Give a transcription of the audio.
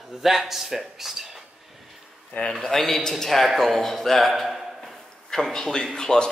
That's fixed. And I need to tackle that complete cluster.